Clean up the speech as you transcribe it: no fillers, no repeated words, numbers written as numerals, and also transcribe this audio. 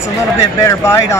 It's a little bit better bite.